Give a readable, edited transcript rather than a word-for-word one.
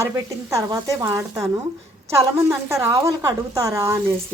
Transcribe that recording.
ఆరబెట్టిన తర్వాతే వాడతాను. చాలామంది అంటారు ఆవాలు కడుగుతారా అనేసి.